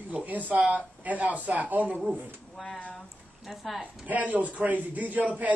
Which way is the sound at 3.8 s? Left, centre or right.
Right.